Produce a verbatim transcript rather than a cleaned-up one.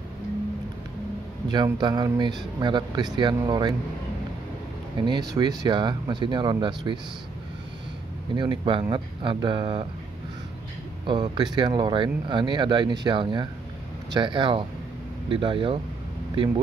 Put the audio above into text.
Jam tangan merek Christian Lorrain. Ini Swiss ya, mesinnya Ronda Swiss. Ini unik banget, ada uh, Christian Lorrain. Nah, ini ada inisialnya C L di dial, timbul.